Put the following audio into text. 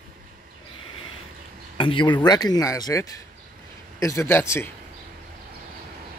And you will recognize it, is the Dead Sea.